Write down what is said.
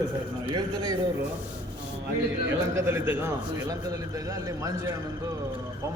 Sir, ನಾವು ಹೇಳ್ತಾನೆ ಇರೋರು. ಅಲ್ಲಿ ಯಲಹಂಕದಲ್ಲಿದ್ದಾಗ ಅಲ್ಲಿ ಮಾಂಜಿ ಅಣ್ಣಂದು ಫಾರ್ಮ್.